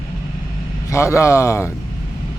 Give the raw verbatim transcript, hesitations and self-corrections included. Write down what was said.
사 단.